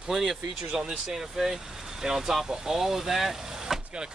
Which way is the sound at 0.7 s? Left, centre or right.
Centre.